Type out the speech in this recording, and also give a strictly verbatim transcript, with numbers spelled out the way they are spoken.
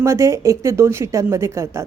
मध्ये एक ते दोन शिट्ट्यांमध्ये करतात.